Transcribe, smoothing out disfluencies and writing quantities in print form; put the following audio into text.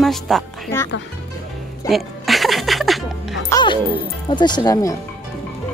ました。ね。あ、落としちゃダメよ。